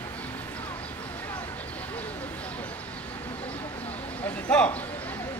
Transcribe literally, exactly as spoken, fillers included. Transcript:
开始痛。